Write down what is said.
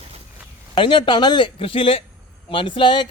കഴിഞ്ഞ ടണലിൽ കൃഷിയിൽ മനസ്സിലായ.